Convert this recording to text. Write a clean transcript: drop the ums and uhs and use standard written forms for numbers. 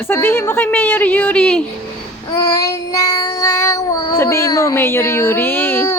Sabihin mo kay Mayor Yuri. Sabihin mo, Mayor Yuri.